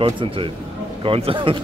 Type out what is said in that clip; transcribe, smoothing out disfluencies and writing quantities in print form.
Concentrate. Concentrate.